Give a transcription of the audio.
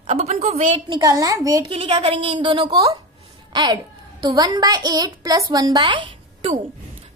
अब अपन को वेट निकालना है। वेट के लिए क्या करेंगे, इन दोनों को ऐड, तो 1/8 प्लस 1/2।